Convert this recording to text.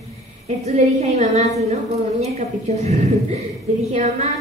Entonces le dije a mi mamá así, ¿no? Como niña caprichosa. Le dije, mamá,